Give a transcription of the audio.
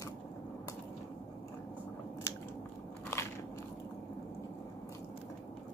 (no speech)